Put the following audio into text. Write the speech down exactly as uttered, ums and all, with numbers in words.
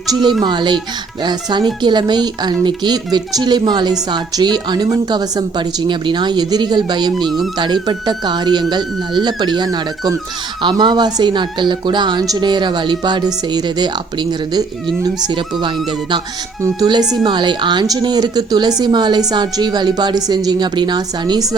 வெற்றிலை மாலை, சனிக்கிழமை அன்னைக்கு வெற்றிலை மாலை சாற்றி அனுமன் கவசம் படிச்சிங்க அப்படின்னா எதிரிகள் பயம் நீங்கும், தடைப்பட்ட காரியங்கள் நல்லபடியாக நடக்கும். அமாவாசை நாட்களில் கூட ஆஞ்சநேயரை வழிபாடு செய்கிறது அப்படிங்கிறது இன்னும் சிறப்பு வாய்ந்தது தான். துளசி மாலை, ஆஞ்சநேயருக்கு துளசி மாலை சாற்றி வழிபாடு செஞ்சீங்க அப்படின்னா சனீஸ்வரர்.